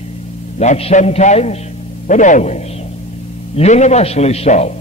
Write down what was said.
Not sometimes, but always. Universally so.